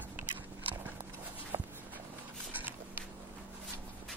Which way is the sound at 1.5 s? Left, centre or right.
Right.